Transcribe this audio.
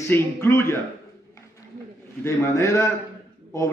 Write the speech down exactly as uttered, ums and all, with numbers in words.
Se incluya de manera